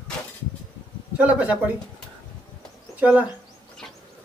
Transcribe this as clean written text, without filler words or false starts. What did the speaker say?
चला पैसा पड़ी चला।